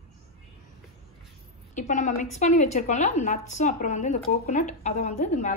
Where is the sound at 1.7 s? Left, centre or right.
Left.